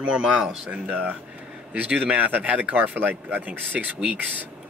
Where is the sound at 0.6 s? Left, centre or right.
Right.